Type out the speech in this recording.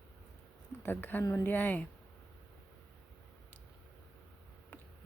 Daghan man diay.